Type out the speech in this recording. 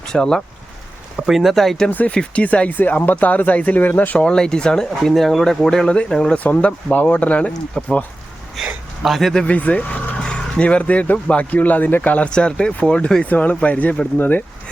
ഇൻഷാല്ലാ. അപ്പോൾ ഇന്നത്തെ ഐറ്റംസ് 50 സൈസ്, 56 സൈസിൽ വരുന്ന ഷോൾ നൈറ്റീസ് ആണ്. അപ്പോൾ ഇന്ന് ഞങ്ങളുടെ കൂടെയുള്ളത് ഞങ്ങളുടെ സ്വന്തം ബാബോട്ടനാണ്. അപ്പോൾ ആദ്യത്തെ പീസ് നിവർത്തിയിട്ടും ബാക്കിയുള്ള അതിന്റെ colour chart fold പീസുമാണ് പരിചയപ്പെടുത്തുന്നത്.